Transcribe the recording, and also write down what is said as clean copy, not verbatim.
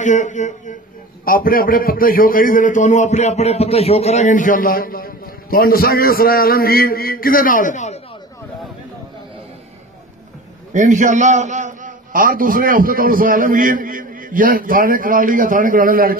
اپنے اپنے پتے شو کری دے نیں، تہانوں اپنے اپنے پتے شو کراں گے انشاءاللہ۔ تہانوں دساں گے سرائے عالمگیر کیہدے نال اے۔ انشاءاللہ ہر دوسرے ہفتے تہانوں سرائے عالمگیر یا تھانے کرالی یا تھانے کرالی لے کے۔